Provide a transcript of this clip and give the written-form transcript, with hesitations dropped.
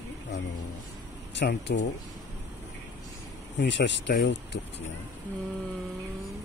ちゃんと噴射したよってことじゃない？うーん。